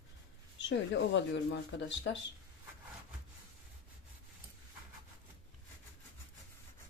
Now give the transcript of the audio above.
Şöyle ovalıyorum arkadaşlar.